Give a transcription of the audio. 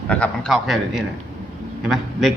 นะครับ มันเข้าแค่นี้แหละ เห็นไหมเลข